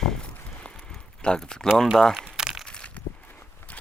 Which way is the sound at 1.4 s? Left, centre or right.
Centre.